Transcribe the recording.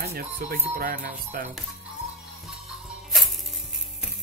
А нет, все-таки правильно я вставил.